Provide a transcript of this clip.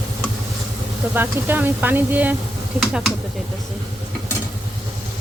তো বাকিটা আমি পানি দিয়ে ঠিকঠাক করতে চাইতেছি।